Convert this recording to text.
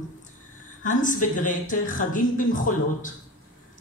הנס וגרטה חגים במחולות.